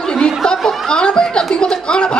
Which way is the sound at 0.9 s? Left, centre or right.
Centre.